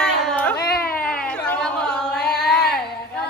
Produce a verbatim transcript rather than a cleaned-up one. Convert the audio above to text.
Boleh. Nggak boleh.